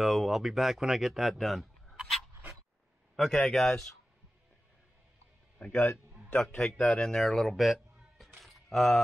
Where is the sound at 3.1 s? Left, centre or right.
Centre.